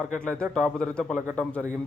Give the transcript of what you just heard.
మార్కెట్లో అయితే టాప్ ధర అయితే పలకటం జరిగింది.